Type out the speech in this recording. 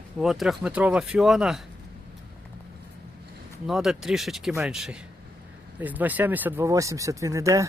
От трьохметрова Фіона. Нода трішечки менший. Десь 2,70-2,80 він іде.